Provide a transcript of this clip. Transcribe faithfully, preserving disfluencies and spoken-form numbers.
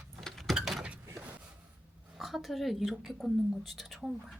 카드를 이렇게 꽂는 건 진짜 처음 봐요.